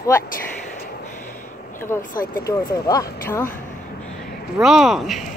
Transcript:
What? It looks like the doors are locked, huh? Wrong.